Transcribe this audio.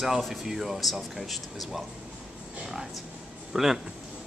If you are self-coached as well. All right. Brilliant.